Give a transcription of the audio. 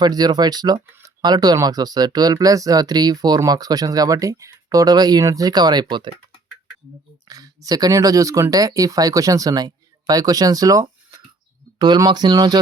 జిరోఫైట్స్లో మళ్ళీ 12 మార్క్స్ వస్తుంది. 12 plus 3 4 marks questions కాబట్టి టోటల్గా యూనిట్ నుంచి కవర్ అయిపోతాయి. సెకండ్ యూనిట్లో చూసుకుంటే ఈ 5 క్వశ్చన్స్ ఉన్నాయి. 5 క్వశ్చన్స్లో 12 మార్క్స్ ఇందులో నుంచి.